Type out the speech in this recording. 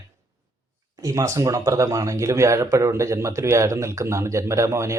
ഈ മാസം ഗുണപ്രദമാണെങ്കിലും വ്യാഴപ്പഴമുണ്ട്. ജന്മത്തിൽ വ്യാഴം നിൽക്കുന്നതാണ്. ജന്മരാമവനെ.